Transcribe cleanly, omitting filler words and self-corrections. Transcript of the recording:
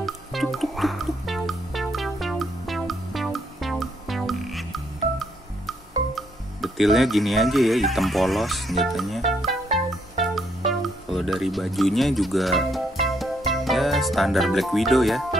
Detailnya gini aja ya, hitam polos senjatanya. Kalau dari bajunya juga ya standar Black Widow ya.